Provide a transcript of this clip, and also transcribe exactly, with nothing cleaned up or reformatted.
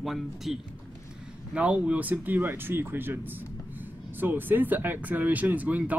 one t. Now we will simply write three equations. So since the acceleration is going down,